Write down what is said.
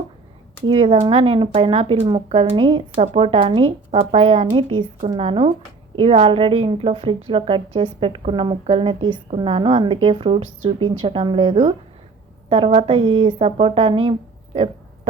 ఈ విధంగా నేను పైనాపిల్ ముక్కల్ని, సపోటాని, పపాయాని తీసుకున్నాను. ఇవి ఆల్రెడీ ఇంట్లో ఫ్రిడ్జ్లో కట్ చేసి పెట్టుకున్న ముక్కల్ని తీసుకున్నాను, అందుకే ఫ్రూట్స్ చూపించటం లేదు. తర్వాత ఈ సపోటాని.